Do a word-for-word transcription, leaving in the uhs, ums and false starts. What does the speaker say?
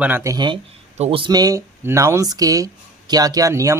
बनाते हैं तो उसमें नाउन्स के क्या क्या नियम।